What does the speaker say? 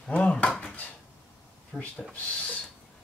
All right, first steps.